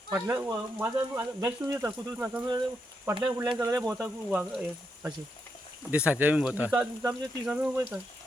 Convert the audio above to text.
फाटल्यान माझा बेश्ट येता कुत्रो नासतना फाटल्यान फुडल्यान सगळे भोंवता वाग अशें. दिसाचे बी भोंवता? दिसा म्हणजे तिसांनी वयता.